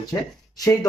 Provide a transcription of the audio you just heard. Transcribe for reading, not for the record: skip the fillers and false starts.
সেই।